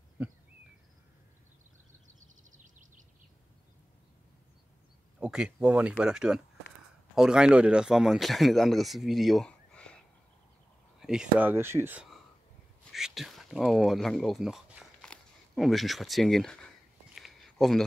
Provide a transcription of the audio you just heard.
Okay, wollen wir nicht weiter stören. Haut rein, Leute, das war mal ein kleines anderes Video. Ich sage tschüss. Oh, langlaufen noch. Noch ein bisschen spazieren gehen. Hoffen, dass